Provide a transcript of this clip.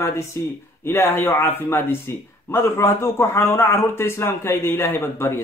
Isii, Ilaahay oo caafimaad isii. Madaxu hadduu ku xanuuno, carruurta islaamkayda, Ilaahay baad barya.